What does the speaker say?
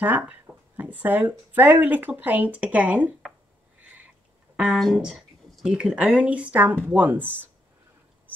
Tap, like so. Very little paint again, and you can only stamp once.